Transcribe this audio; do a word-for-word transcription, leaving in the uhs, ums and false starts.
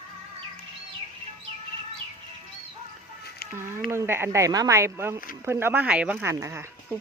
อ่าเมืองใดอันใดมาใหม่เบิ่งเพิ่นเอามาให้บางหันนะคะผู้